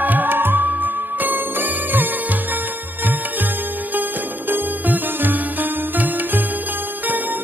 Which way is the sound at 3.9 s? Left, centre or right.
Right.